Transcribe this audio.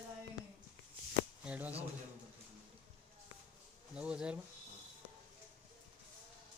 Advance 9,000માં.